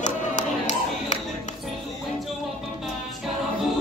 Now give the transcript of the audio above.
I see a little silhouette of a man.